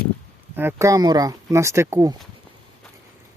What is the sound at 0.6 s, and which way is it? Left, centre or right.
Speech, centre.